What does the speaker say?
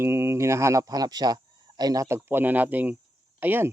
Hinahanap-hanap siya ay natagpuan na nating, ayan.